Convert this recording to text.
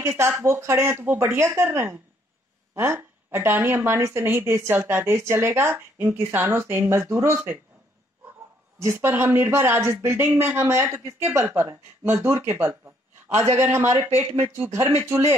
के साथ वो खड़े हैं तो वो बढ़िया कर रहे हैं। हाँ? अडानी अंबानी से नहीं देश चलता है, देश चलेगा इन किसानों से, इन मजदूरों से, जिस पर हम निर्भर। आज इस बिल्डिंग में हम हैं तो किसके बल पर हैं? मजदूर के बल पर। आज अगर हमारे पेट में घर में चूल्हे।